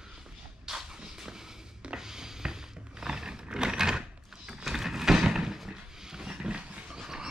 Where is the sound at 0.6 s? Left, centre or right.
Centre.